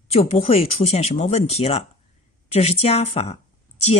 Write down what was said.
就不会出现什么问题了。这是加法。减。